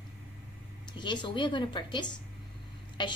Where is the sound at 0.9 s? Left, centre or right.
Centre.